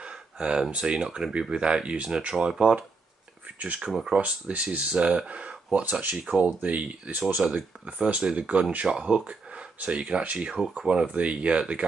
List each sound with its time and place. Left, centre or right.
0.0 s speech: centre
7.4 s speech: centre